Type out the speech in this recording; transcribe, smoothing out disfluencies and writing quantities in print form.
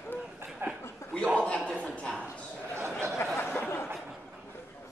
We all have different talents.